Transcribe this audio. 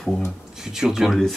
Pour futur dieu.